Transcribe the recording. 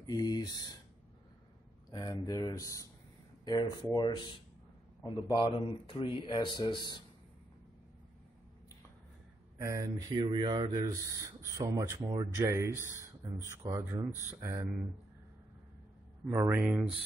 E's, and there's Air Force on the bottom, 3 S's. And here we are, there's so much more J's and squadrons and Marines.